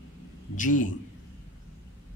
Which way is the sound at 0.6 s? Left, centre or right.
Left.